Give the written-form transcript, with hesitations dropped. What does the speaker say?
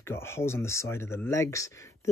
Got holes on the side of the legs.